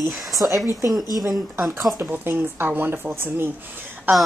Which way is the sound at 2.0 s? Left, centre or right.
Right.